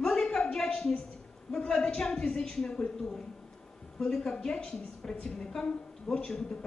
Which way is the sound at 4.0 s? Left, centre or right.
Centre.